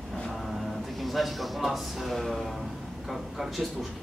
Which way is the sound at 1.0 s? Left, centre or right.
Centre.